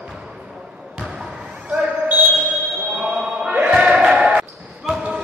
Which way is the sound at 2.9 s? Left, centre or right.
Centre.